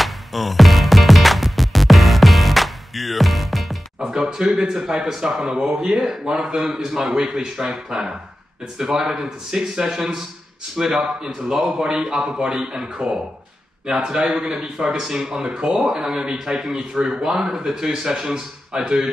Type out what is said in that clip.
Yeah. I've got two bits of paper stuck on the wall here. One of them is my weekly strength planner. It's divided into 6 sessions, split up into lower body, upper body, and core. Now today we're going to be focusing on the core, and I'm going to be taking you through one of the two sessions I do.